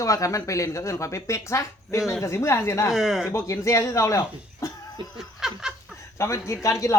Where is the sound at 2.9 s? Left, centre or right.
Centre.